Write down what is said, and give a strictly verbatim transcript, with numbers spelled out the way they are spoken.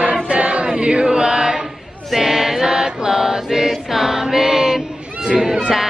Tell you why Santa Claus is coming to town.